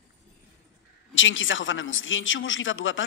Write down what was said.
Dzięki zachowanemu zdjęciu możliwa była